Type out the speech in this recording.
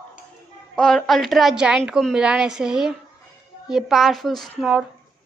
और ultra giant को मिलाने से ही ये पावरफुल स्नोर।